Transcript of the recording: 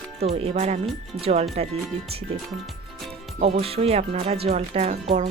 তো এবার আমি জলটা দিয়ে দিচ্ছি। দেখুন, অবশ্যই আপনারা জলটা গরম।